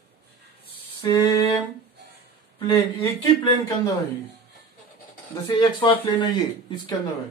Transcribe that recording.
Same plane, एक ही plane के अंदर है ये, जैसे XY plane है ये, इसके अंदर है।